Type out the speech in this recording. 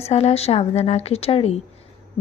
मसाला साबुदाना खिचड़ी।